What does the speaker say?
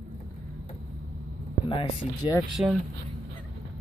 Nice ejection.